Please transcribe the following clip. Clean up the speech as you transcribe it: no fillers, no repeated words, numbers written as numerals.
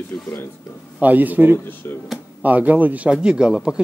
Есть украинская. А, есть Гала дешевле. А, Гала дешевле. А где Гала? Покажи.